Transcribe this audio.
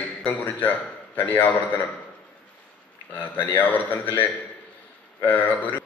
കുറിച്ച തനിയാവർത്തനം, തനിയാവർത്തനത്തിലെ ഒരു.